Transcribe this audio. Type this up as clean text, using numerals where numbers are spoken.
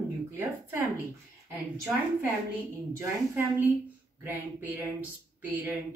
Nuclear family. And joint family, in joint family, grandparents, parents.